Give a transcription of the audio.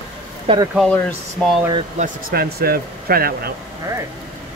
Better colors, smaller, less expensive. Try that one out. All right.